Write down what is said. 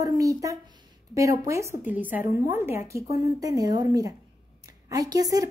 Formita, pero puedes utilizar un molde aquí con un tenedor, mira. Hay que hacer